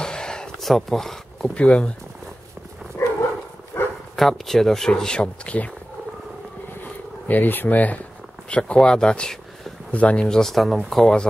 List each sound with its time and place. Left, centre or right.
0.0 s a sound: centre
0.7 s speech: centre
1.5 s speech: left
3.0 s dog: left
3.7 s bow-wow: left
4.2 s speech: centre
6.8 s a sound: left
8.5 s speech: centre